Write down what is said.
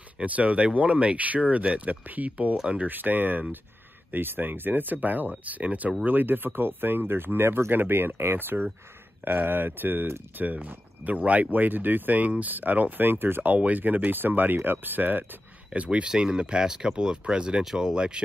And so they want to make sure that the people understand these things. And it's a balance, and it's a really difficult thing. There's never going to be an answer to the right way to do things. I don't think there's always going to be somebody upset, as we've seen in the past couple of presidential elections.